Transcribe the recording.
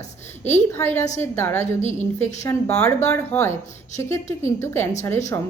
এই ভাইরাসের দ্বারা যদি ইনফেকশান বারবার হয়, সেক্ষেত্রে কিন্তু ক্যান্সারের সম্ভাবনা।